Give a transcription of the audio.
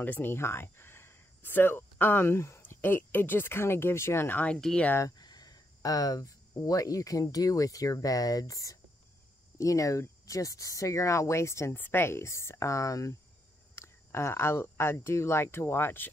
Is knee high. So it just kind of gives you an idea of what you can do with your beds, you know, just so you're not wasting space. I do like to watch.